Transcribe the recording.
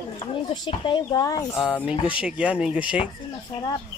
Mango shake tayo, guys. Mango shake yan, mango shake. Kasi masarap.